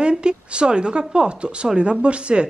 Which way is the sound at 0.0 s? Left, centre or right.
Right.